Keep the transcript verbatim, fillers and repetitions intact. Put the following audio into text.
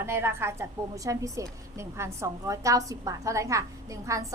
ในราคาจัดโปรโมชั่นพิเศษ พันสองร้อยเก้าสิบ บาทเท่านั้นค่ะ